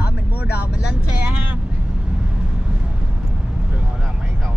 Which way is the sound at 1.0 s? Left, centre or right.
Right.